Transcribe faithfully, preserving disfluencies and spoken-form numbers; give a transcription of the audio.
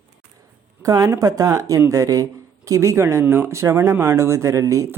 ಕಾನಪಥ ಎಂದರೆ ಕಿವಿಗಳನ್ನು ಶ್ರವಣ ಮಾಡುವುದರಲ್ಲಿ.